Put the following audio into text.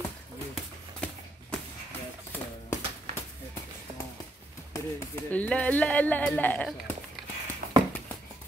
That's extra small. Get it. La la la la.